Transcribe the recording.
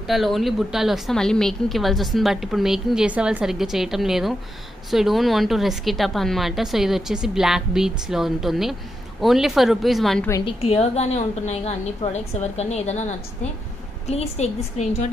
బుట్టాలు, ఓన్లీ బుట్టాలు వస్తే మళ్ళీ మేకింగ్కి ఇవ్వాల్సి వస్తుంది. బట్ ఇప్పుడు మేకింగ్ చేసే వాళ్ళు సరిగ్గా చేయటం లేదు. So I don't want to risk it up అనమాట. సో ఇది వచ్చేసి బ్లాక్ బీడ్స్లో ఉంటుంది. Only for ₹120. క్లియర్గానే ఉంటున్నాయిగా అన్ని ప్రోడక్ట్స్. ఎవరికైనా ఏదైనా నచ్చితే please take the screenshot.